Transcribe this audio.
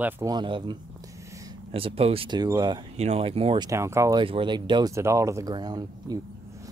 Left one of them, as opposed to, you know, like Morristown College where they dosed it all to the ground. You